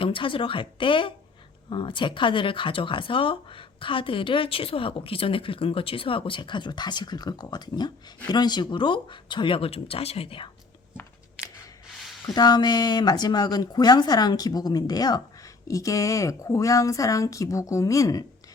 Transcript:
찾으러 갈 때 제 카드를 가져가서 카드를 취소하고 기존에 긁은 거 취소하고 제 카드로 다시 긁을 거거든요. 이런 식으로 전략을 좀 짜셔야 돼요. 그 다음에 마지막은 고향사랑 기부금인데요. 이게 고향사랑 기부금인